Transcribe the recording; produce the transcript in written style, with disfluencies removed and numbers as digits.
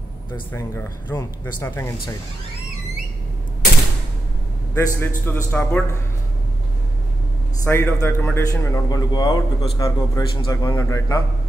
This thing, room, there's nothing inside. This leads to the starboard side of the accommodation. We're not going to go out because cargo operations are going on right now.